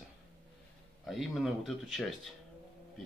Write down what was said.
А именно вот эту часть.